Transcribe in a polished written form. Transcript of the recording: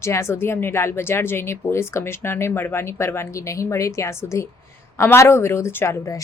જ્યાં સુધી અમને લાલ બજાર જઈને પોલીસ કમિશનરને મળવાની પરવાનગી નહીં મળે ત્યાં સુધી અમારો વિરોધ ચાલુ રહેશે.